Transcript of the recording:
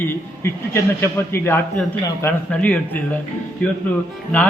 ಇಷ್ಟು ಚೆಂದ ಚಪಾತಿ ಇಲ್ಲಿ ಆಗ್ತದೆ ಅಂತ ನಾವು ಕನಸಿನಲ್ಲಿ ಹೇಳ್ತಿಲ್ಲ. ಇವತ್ತು.